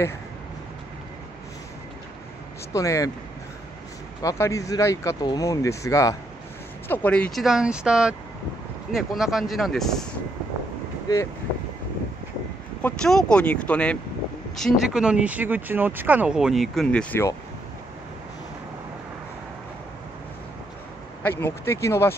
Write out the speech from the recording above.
ちょっとね、分かりづらいかと思うんですが、ちょっとこれ一段下ね、こんな感じなんです。で、こっち方向に行くとね、新宿の西口の地下の方に行くんですよ。はい、目的の場所。